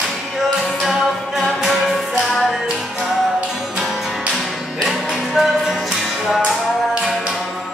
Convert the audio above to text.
See yourself never satisfied in the clothes that you try on.